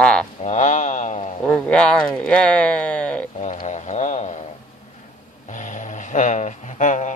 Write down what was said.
Ah. We got it, yay! Ha ha ha.